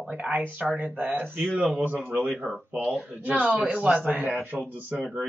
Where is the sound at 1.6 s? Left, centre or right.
Centre.